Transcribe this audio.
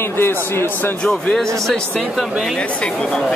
Desse Sangiovese, vocês têm também. Ele é seco, não.